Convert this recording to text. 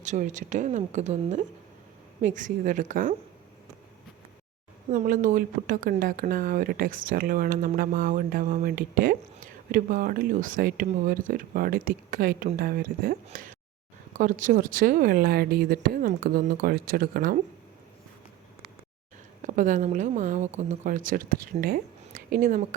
ഒഴിച്ചിട്ട് നമുക്കിതൊന്ന് മിക്സ് ചെയ്തെടുക്കാം. നമ്മൾ നൂൽപുട്ടൊക്കെ ഉണ്ടാക്കണ ആ ഒരു ടെക്സ്ചറിൽ വേണം നമ്മുടെ മാവ് ഉണ്ടാവാൻ വേണ്ടിയിട്ട്. ഒരുപാട് ലൂസായിട്ടും പോകരുത്, ഒരുപാട് തിക്കായിട്ടുണ്ടാവരുത്. കുറച്ച് കുറച്ച് വെള്ളം ആഡ് ചെയ്തിട്ട് നമുക്കിതൊന്ന് കുഴച്ചെടുക്കണം. അപ്പോൾ ഇതാ നമ്മൾ മാവൊക്കെ ഒന്ന് കുഴച്ചെടുത്തിട്ടുണ്ട്. ഇനി നമുക്ക്